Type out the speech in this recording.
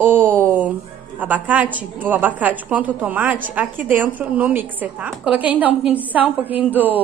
o abacate quanto o tomate aqui dentro no mixer, tá? Coloquei então um pouquinho de sal, um pouquinho do